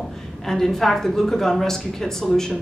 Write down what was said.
And in fact, the glucagon rescue kit solution